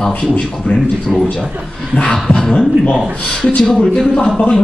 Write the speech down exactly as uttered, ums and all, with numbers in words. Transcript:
아홉 시 오십구 분에는 이제 들어오죠. 나 아빠는 뭐, 제가 볼 때 그래도 아빠가.